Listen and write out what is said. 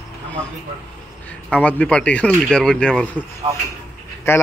आम आदमी पार्टी का लीडर बन जाए हमारे।